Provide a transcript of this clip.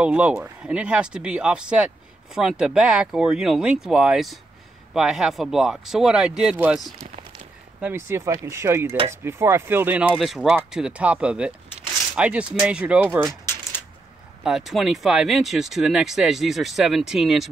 Lower, and it has to be offset front to back, or, you know, lengthwise by half a block. So what I did was, let me see if I can show you this. Before I filled in all this rock to the top of it, I just measured over 25 inches to the next edge. These are 17-inch.